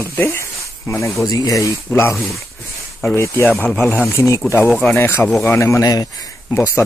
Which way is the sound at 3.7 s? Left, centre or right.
Left.